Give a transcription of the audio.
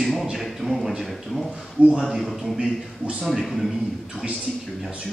Directement ou indirectement, aura des retombées au sein de l'économie touristique, bien sûr.